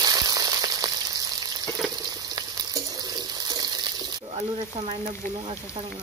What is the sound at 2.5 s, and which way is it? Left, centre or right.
Frying, right.